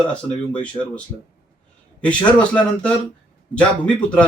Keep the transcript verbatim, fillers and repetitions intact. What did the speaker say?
असं नवी मुंबई शहर वसलं. हे शहर वसल्यानंतर ज्या भूमिपुत्रांनी